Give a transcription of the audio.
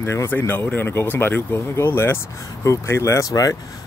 They're going to say no. They're going to go with somebody who's going to go less, who pay less, right?